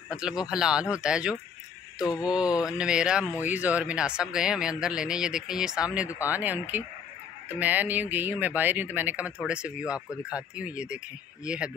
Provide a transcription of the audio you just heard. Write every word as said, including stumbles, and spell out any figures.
मतलब वो हलाल होता है जो। तो वो नवेरा, मोइज़ और मिनासब गए हमें अंदर लेने। ये देखें, ये सामने दुकान है उनकी। तो मैं नहीं गई हूँ, मैं बाहर ही हूँ, तो मैंने कहा मैं थोड़े से व्यू आपको दिखाती हूँ। ये देखें, ये है।